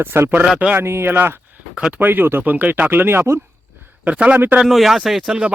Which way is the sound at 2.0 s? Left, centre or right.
Right.